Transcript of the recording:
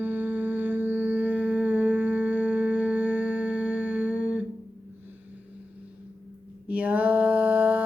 Ya.